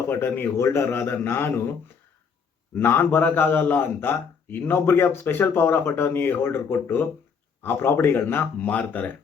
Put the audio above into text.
Attorney holder ಆದ ನಾನು ಬರೋಕ್ಕಾಗಲ್ಲ ಅಂತ ಇನ್ನೊಬ್ರಿಗೆ special power of attorney holder ಕೊಟ್ಟು ಆ ಪ್ರಾಪರ್ಟಿಗಳನ್ನ ಮಾರ್ತಾರೆ.